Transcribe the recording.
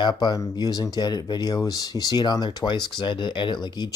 App I'm using to edit videos. You see it on there twice because I had to edit like each